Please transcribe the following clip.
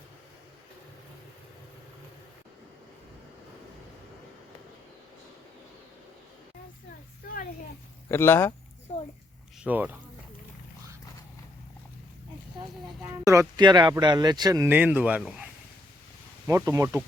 16 હે. કેટલા હે? 16. 16. મિત્રો, અત્યારે આપણે હાલે છે નીંદવાનું મોટું મોટું.